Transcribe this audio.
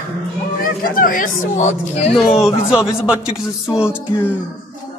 Jakie to jest słodkie. No, widzowie, zobaczcie, jakie to jest słodkie.